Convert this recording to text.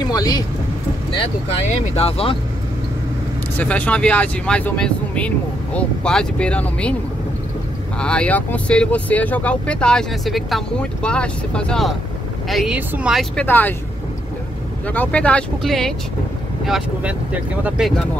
Ali, né, do KM, da van. Você fecha uma viagem mais ou menos no mínimo, ou quase beirando o mínimo. Aí eu aconselho você a jogar o pedágio, né? Você vê que tá muito baixo, você faz, ó, é isso mais pedágio. Jogar o pedágio pro cliente. Eu acho que o vento do interclima tá pegando.